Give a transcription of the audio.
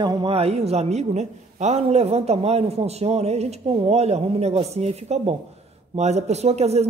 Arrumar aí, os amigos, né? Ah, não levanta mais, não funciona. Aí a gente põe um óleo, arruma um negocinho aí, fica bom. Mas a pessoa que às vezes